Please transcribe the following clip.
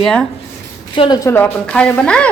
चलो चलो, आपण खाया बना.